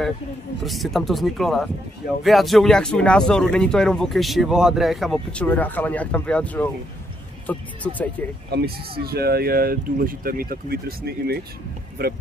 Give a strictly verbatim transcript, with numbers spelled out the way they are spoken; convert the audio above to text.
Prostě tam to vzniklo, ne? Vyjadřujou nějak svůj názor, není to jenom o keši, o hadrech a o pičovinách, ale nějak tam vyjadřujou to, co cítí. A myslíš si, že je důležité mít takový drsný image v rapu?